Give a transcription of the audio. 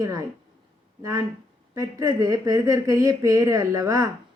நான் பெற்றது பெறுதற்கரிய பேறு அல்லவா?